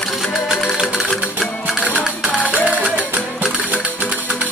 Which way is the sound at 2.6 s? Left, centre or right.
Right.